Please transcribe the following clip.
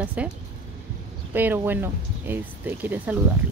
Sé. Pero bueno, quería saludarlos.